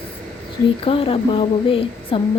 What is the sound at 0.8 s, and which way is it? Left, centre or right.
A woman's voice, left.